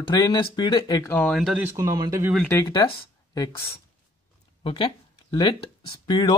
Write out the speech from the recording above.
Train speed ఎంత తీసుకుందామంటే we will take it as x. Okay, let speed.